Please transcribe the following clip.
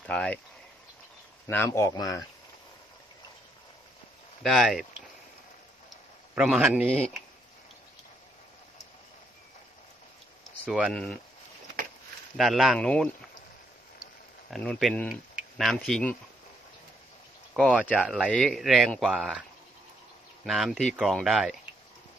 ท้าย น้ำออกมา ได้ ประมาณนี้ ส่วน ด้านล่างนู้น อันนู้นเป็นน้ำทิ้ง ก็จะไหลแรงกว่า น้ำที่กรองได้